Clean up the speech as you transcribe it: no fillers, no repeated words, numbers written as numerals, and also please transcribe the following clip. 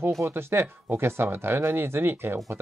方法としてお客様の多様なニーズにお応